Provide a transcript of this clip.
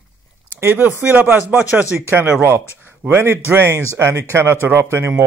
It will fill up as much as it can erupt. When it drains and it cannot erupt anymore,